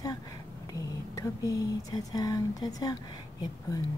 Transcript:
우리 토비 짜장 짜장 예쁜.